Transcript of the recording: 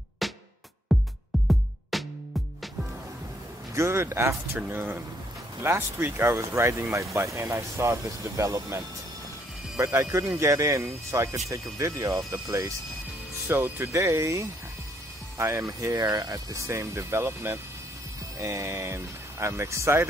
Good afternoon. Last week I was riding my bike and I saw this development, but I couldn't get in so I could take a video of the place. So today I am here at the same development and I'm excited.